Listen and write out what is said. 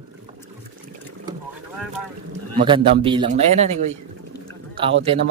Magandang bilang na yan, ani, Kuya. Kakunti naman.